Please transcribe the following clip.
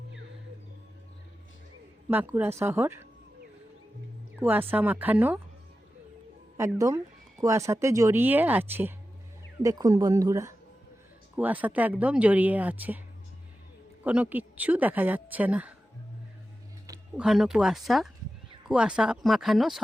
বাঁকুড়া শহর কুয়াশা মাখানো, একদম কুয়াশাতে জড়িয়ে আছে। দেখুন বন্ধুরা, কুয়াশাতে একদম জড়িয়ে আছে, কোনো কিচ্ছু দেখা যাচ্ছে না। ঘন কুয়াশা, কুয়াশা মাখানো।